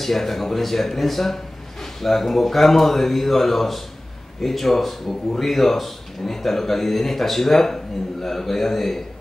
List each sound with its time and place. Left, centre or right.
0.0 s speech: centre